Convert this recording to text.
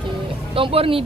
Ɗon ɓorni.